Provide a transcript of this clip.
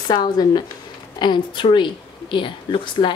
2003. Yeah, looks like.